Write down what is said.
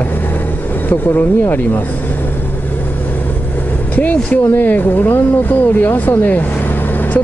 ところにあります。天気はね、ご覧の通り朝ね、ちょっ